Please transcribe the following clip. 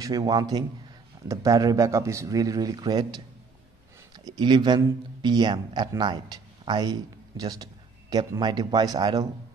Show you one thing, the battery backup is really, really great. 11 p.m. at night, I just kept my device idle.